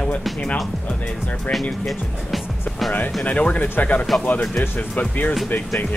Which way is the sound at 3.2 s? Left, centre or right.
Left.